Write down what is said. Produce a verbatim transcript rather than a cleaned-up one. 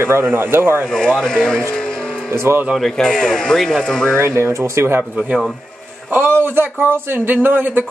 Road or not. Zohar has a lot of damage, as well as Andre Castro. Breeden has some rear end damage. We'll see what happens with him. Oh, Zach Carlson did not hit the